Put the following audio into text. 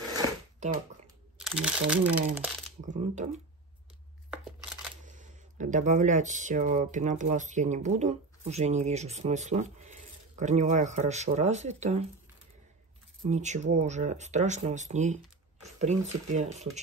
Так, наполняем грунтом. Добавлять пенопласт я не буду, уже не вижу смысла. Корневая хорошо развита. Ничего уже страшного с ней, в принципе, случиться.